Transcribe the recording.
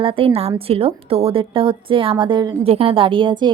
নাম ছিল। তো ওদেরটা হচ্ছে আমাদের যেখানে দাঁড়িয়ে আছে।